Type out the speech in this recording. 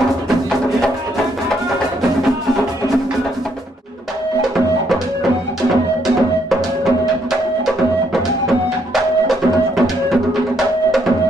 (no speech)